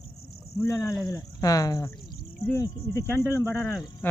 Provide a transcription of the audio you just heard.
முள்ளெல்லாம் இல்லை இதில். இது செண்டலும் படராது.